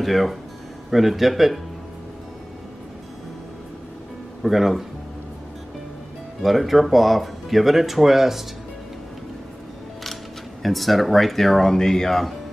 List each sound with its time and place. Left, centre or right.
0.0 s speech: centre
4.4 s speech: centre
6.4 s speech: centre
10.6 s speech: centre